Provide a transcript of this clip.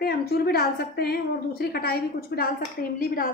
अमचूर भी डाल सकते हैं और दूसरी खटाई भी कुछ भी डाल सकते हैं, इमली भी डाल।